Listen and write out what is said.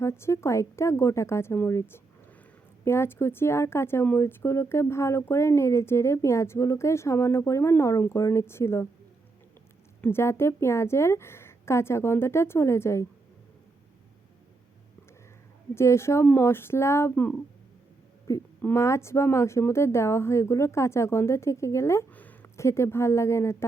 হচ্ছে কয়েকটা গোটা কাঁচামরিচ। পেঁয়াজ কুচি আর কাঁচামরিচগুলোকে ভালো করে নেড়ে চেড়ে পেঁয়াজগুলোকে সামান্য পরিমাণ নরম করে নিচ্ছিল, যাতে পেঁয়াজের কাঁচা গন্ধটা চলে যায়। যেসব মশলা মাছ বা মাংসের মধ্যে দেওয়া হয়, এগুলো কাঁচা গন্ধ থেকে গেলে খেতে ভাল লাগে না।